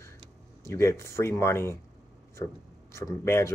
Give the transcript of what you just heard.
You get free money for managers.